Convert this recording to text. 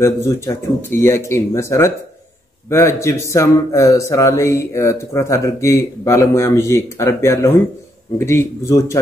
በብዙዎቻችሁ ጥያቄ መሰረት በጅብሰም ስራ ላይ ትኩረት አድርጌ ባለሙያም ይዤ ቀርቤ ያለሁኝ። እንግዲህ ብዙዎቻችሁ